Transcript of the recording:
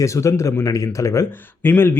சுதந்திர முன்னணியின் தலைவர் விமல்.